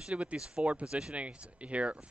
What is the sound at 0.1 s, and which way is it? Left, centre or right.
Speech, right.